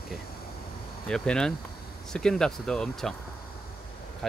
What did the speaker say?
이렇게 옆에는 스킨답서도 엄청.